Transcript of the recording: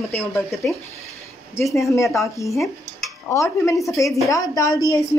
और बरकतें जिसने हमें अता की हैं। और फिर मैंने सफ़ेद ज़ीरा डाल दिया इसमें।